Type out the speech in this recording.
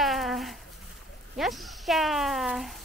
よっしゃ。